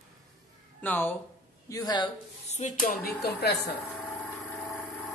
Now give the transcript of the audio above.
Now you have switch on the compressor.